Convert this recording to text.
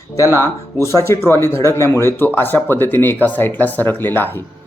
त्याला ऊसाची ट्रॉली धडकल्यामुळे तो अशा पद्धतीने एका साईडला सरकलेला आहे.